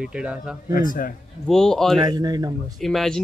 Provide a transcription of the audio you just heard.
Related आया था। अच्छा। वो और imaginary numbers.